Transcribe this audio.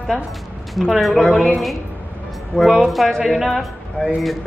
Con el brocolini, huevos para desayunar. Ahí.